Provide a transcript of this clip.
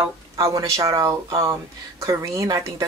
I want to shout out Kareen. I think